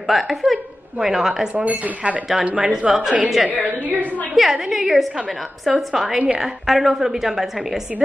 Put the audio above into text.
But I feel like why not? As long as we have it done, might as well change it. The New Year's like Yeah, the New Year's coming up, so it's fine, yeah. I don't know if it'll be done by the time you guys see